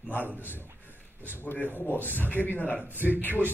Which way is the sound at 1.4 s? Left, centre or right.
Left.